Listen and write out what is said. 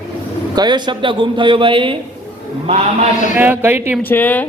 કયો શબ્દ ગુમ થયો ભાઈ? મામા શબ્દ. કઈ ટીમ છે?